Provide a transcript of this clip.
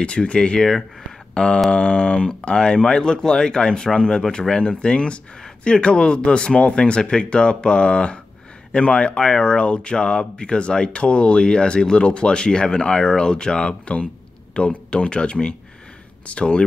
2K here. I might look like I'm surrounded by a bunch of random things. These are a couple of the small things I picked up in my IRL job, because I totally, as a little plushie, have an IRL job. Don't judge me. It's totally